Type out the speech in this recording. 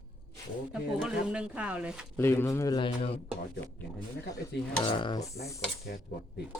โอเค ถ้าปูก็ลืมนึ่งข้าวเลย ลืมแล้วไม่เป็นไรครับ ขอจบเพียงเท่านี้นะครับ FC ฮะกดไลค์กดแชร์กดติด